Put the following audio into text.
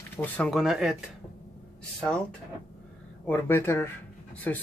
Also, I'm gonna add salt, or better soy.